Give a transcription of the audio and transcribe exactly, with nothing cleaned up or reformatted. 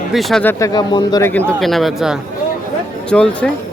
চব্বিশ হাজার টাকা মন ধরে কিন্তু কেনা বেচা চলছে।